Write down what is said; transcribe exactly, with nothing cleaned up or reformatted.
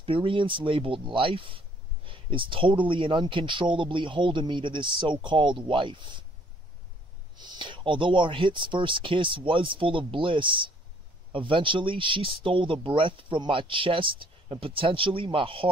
Experience labeled life is totally and uncontrollably holding me to this so-called wife. Although our hit's first kiss was full of bliss, eventually she stole the breath from my chest and potentially my heart.